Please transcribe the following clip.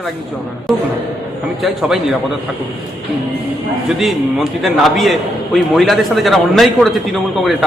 কিছু হবে না। হোক না, আমি চাই সবাই নিরাপদে থাকুক। যদি মন্ত্রীদের নাবিয়ে ওই মহিলাদের সাথে যারা অন্যায় করেছে তৃণমূল কংগ্রেস।